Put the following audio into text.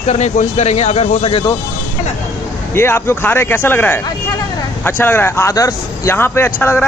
करने की कोशिश करेंगे अगर हो सके तो। ये आप जो खा रहे हैं कैसा लग रहा है? अच्छा लग रहा है। अच्छा लग रहा है। आदर्श यहाँ पे अच्छा लग रहा है।